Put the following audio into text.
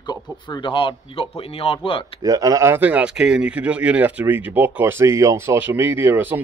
Got to put through the hard. You got to put in the hard work. Yeah, and I think that's key. And you only have to read your book or see you on social media or some